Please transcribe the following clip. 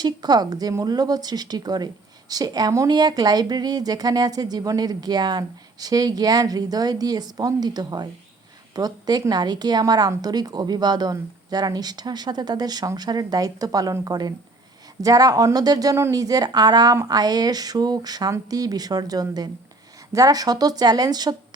শিক্ষক যে মূল্যবোধ সৃষ্টি করে। সে এমনই এক লাইব্রেরি যেখানে আছে জীবনের জ্ঞান, সেই জ্ঞান হৃদয় দিয়ে স্পন্দিত হয়। প্রত্যেক নারীকে আমার আন্তরিক অভিবাদন, যারা নিষ্ঠার সাথে তাদের সংসারের দায়িত্ব পালন করেন, যারা অন্যদের জন্য নিজের আরাম, আয়েশ, সুখ, শান্তি বিসর্জন দেন, যারা শত চ্যালেঞ্জ।